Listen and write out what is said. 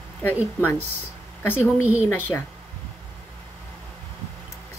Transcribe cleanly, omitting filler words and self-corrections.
8 months. Kasi humihina siya.